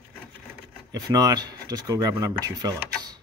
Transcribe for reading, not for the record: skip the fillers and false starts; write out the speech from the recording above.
If not, just go grab a number 2 Phillips.